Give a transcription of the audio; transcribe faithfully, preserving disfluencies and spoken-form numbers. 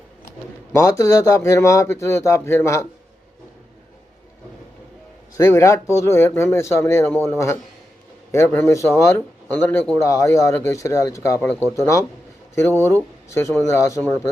మాతృదేవతాభ్యో నమః, పితృదేవతాభ్యో నమః. శ్రీ విరాట్ పోతులూరి వీరబ్రహ్మేంద్ర స్వామిని నమో నమః. వీరబ్రహ్మేంద్ర స్వామి వారు అందరినీ కూడా ఆయు ఆరోగ్య ఐశ్వర్యాలు ఇచ్చి కాపాడాలని కోరుతున్నాం. తిరువూరు శేషమందిర ఆశ్రమంలో.